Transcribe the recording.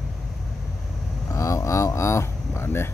เอา เอา เอา บาดนี้